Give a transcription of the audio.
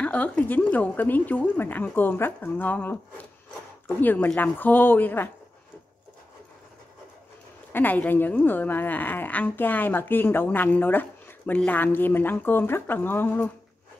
Ớt nó dính vô cái miếng chuối mình ăn cơm rất là ngon luôn, cũng như mình làm khô vậy các bạn. Cái này là những người mà ăn chay mà kiêng đậu nành rồi đó, mình làm gì mình ăn cơm rất là ngon luôn.